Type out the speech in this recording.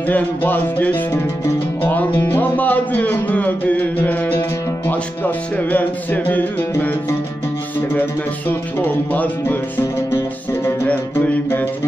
Vazgeçtim anlamadığını bile. Aşkta seven sevilmez, seven mesut olmazmış, sevilen kıymet.